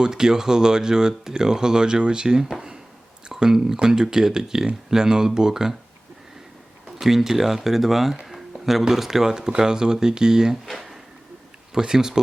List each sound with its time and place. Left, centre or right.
0.0 s speech: centre
7.0 s speech: centre
8.2 s a sound: centre
8.8 s speech: centre
10.7 s speech: centre
11.7 s speech: centre